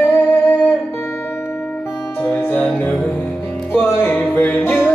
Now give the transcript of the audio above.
Thời gian ơi quay về những.